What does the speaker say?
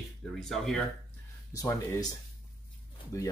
The result here. This one is the